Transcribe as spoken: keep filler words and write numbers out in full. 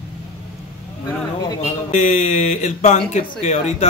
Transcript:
Bueno, no, vamos a eh, el pan que, que ahorita.